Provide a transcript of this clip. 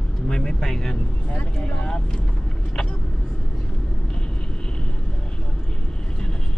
ทำไมไม่ไปกัน อาจูลง